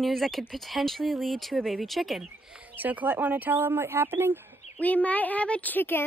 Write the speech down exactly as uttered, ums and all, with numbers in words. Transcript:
News that could potentially lead to a baby chicken. So Colette, want to tell them what's happening? We might have a chicken.